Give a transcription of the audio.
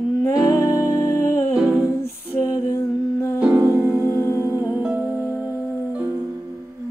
Ne sedena.